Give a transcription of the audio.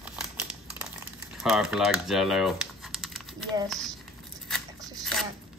Carp like Jello. Yes. Excellent.